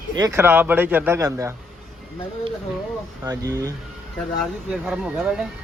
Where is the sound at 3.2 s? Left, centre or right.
Centre.